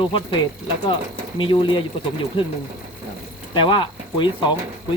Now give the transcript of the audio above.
ฟอสเฟตแล้วก็มียูเรียอยู่ผสมอยู่ครึ่งหนึ่ง แต่ว่าปุ๋ยสองปุ๋ย